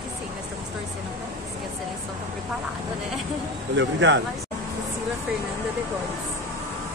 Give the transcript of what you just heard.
Sim, nós estamos torcendo para isso, que a seleção está preparada, né? Valeu, obrigado. Priscila Fernanda de Góes.